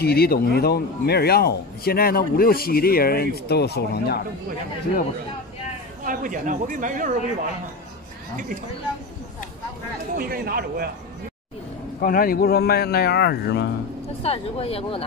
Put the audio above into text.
的东西都没人要，现在那五六七的人都有收藏价值，这不那还不简单？我给你买票时候不就完了吗？那东西赶紧拿走呀！刚才你不说卖那样20吗？这30块钱给我拿。